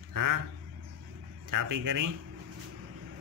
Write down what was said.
ها، ڇا پئي ڪرين؟